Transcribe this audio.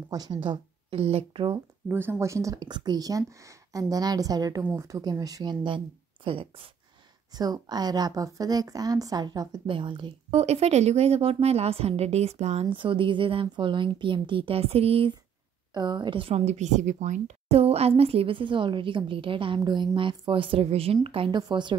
Questions of electro, do some questions of excretion, and then I decided to move to chemistry and then physics. So I wrap up physics and started off with biology. So if I tell you guys about my last 100 days plan, so these days I'm following PMT test series. It is from the PCB point. So as my syllabus is already completed, I'm doing my first revision, kind of first revision.